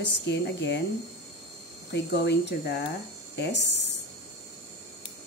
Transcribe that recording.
Skin again. Okay, going to the S.